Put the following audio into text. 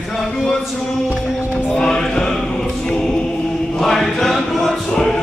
Weiter nur zu, weiter nur zu, weiter nur zu.